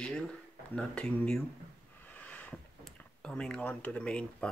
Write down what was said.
Nothing new. Coming on to the main part.